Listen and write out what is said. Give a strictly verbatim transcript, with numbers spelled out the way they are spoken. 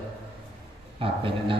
เป็นนั้น